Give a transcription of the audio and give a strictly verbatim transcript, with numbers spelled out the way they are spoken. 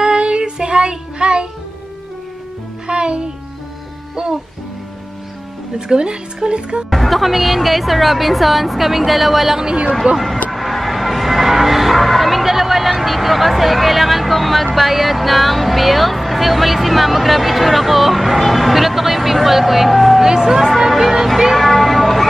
Say hi. Hi. Hi. Oh. Let's go na. Let's go, let's go. Ito kami ngayon guys sa Robinsons. Kaming dalawa lang ni Hugo. Kaming dalawa lang dito kasi kailangan kong magbayad ng bills. Kasi umalis si Mama. Grabe itsura ko. Pinuto ko yung pimple ko eh. Ay, sus, happy, happy.